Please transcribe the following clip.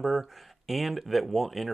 And that won't